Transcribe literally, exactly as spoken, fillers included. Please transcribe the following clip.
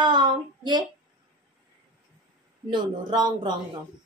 Wrong. ये no no wrong wrong wrong.